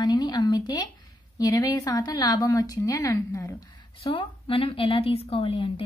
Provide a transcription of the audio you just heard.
దానిని అమ్మితే 20% లాభం వచ్చింది అని అంటున్నారు. సో మనం ఎలా తీసుకోవాలి అంటే